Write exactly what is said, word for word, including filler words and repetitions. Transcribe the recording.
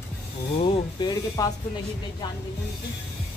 ओह, पेड़ के पास तो नहीं ले जान देंगे इसे।